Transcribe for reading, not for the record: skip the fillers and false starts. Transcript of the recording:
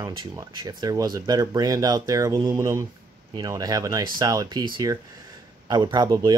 Too much. If there was a better brand out there of aluminum, you know, to have a nice solid piece here, I would probably